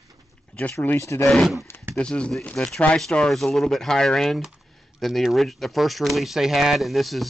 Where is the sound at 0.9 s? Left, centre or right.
Left.